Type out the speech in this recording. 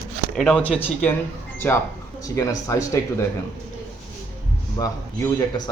এটা হচ্ছে চিকেন চাপ। চিকেনের সাইজটা একটু দেখেন, বাহ, হিউজ একটা।